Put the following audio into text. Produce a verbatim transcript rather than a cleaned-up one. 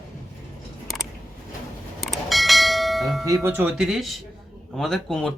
হিপও চৌত্রিশ, আমাদের কোমর।